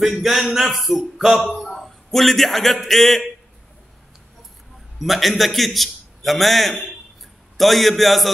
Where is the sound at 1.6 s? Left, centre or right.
Centre.